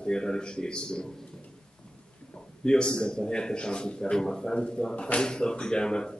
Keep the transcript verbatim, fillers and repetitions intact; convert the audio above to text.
Térrel is készülünk. Bioszigetben helyettes államtitkár úr már felhívta, felhívta a figyelmet.